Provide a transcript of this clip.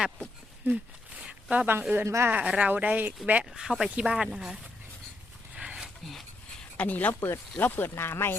ปุ๊บ ก็บังเอิญว่าเราได้แวะเข้าไปที่บ้านนะคะ อันนี้เราเปิดหนาใหม่